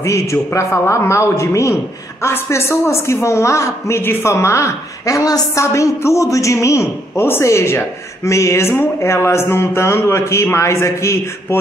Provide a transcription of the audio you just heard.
Vídeo para falar mal de mim, as pessoas que vão lá me difamar, elas sabem tudo de mim. Ou seja, mesmo elas não estando aqui mais aqui,